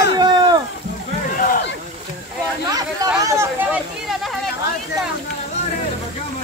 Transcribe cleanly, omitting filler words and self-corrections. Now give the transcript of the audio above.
Por más lavado que me tire, no se me quita.